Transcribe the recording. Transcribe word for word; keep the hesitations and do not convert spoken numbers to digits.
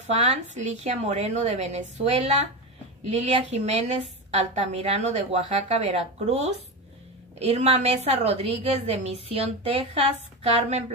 Fans, Ligia Moreno de Venezuela, Lilia Jiménez Altamirano de Oaxaca, Veracruz, Irma Mesa Rodríguez de Misión, Texas, Carmen.